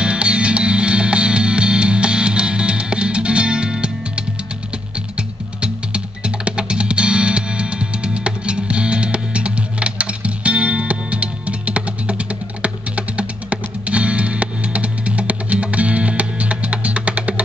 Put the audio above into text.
(no speech)